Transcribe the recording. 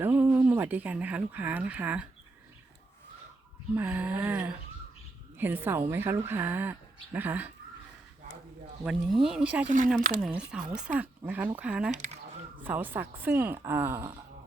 แล้วมาสวัสดีกันนะคะ ลูกค้านะคะ มา เห็นเสาไหมคะลูกค้านะคะ วันนี้นิชาจะมานำเสนอเสาสักนะคะ ลูกค้านะ เสาสักซึ่ง